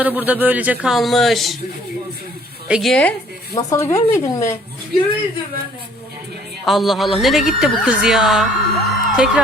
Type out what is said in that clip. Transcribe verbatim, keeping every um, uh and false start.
Burada böylece kalmış. Ege, masalı görmedin mi? Görmedim ben. Allah Allah, nereye gitti bu kız ya? Tekrar.